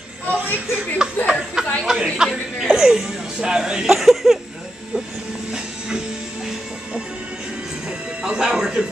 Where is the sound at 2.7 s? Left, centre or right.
Centre.